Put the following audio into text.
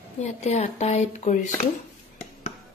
ইয়াতে আটা এড কৰিছোঁ।